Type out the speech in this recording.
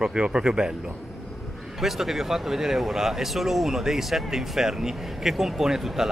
Proprio, proprio bello. Questo che vi ho fatto vedere ora è solo uno dei 7 inferni che compone tutta